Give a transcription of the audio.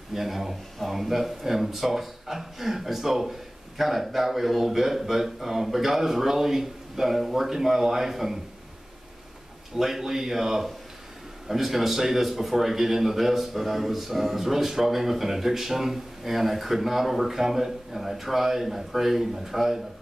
You know, and so I still kind of that way a little bit, but God has really done a work in my life, and lately, I'm just going to say this before I get into this, but I was really struggling with an addiction, and I could not overcome it, and I tried, and I prayed, and I tried, and I